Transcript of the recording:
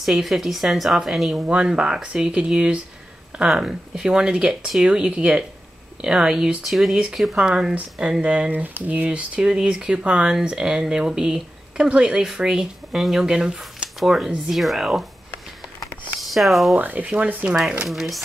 Save 50 cents off any one box. So you could use, if you wanted to get two, you could get use two of these coupons and then use two of these coupons, and they will be completely free and you'll get them for zero. So if you want to see my